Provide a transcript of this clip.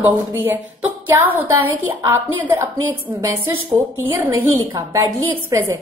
बहुत भी है। तो क्या होता है कि आपने अगर अपने मैसेज को क्लियर नहीं लिखा, बैडली एक्सप्रेस है।